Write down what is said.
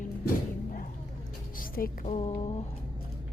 Steak o.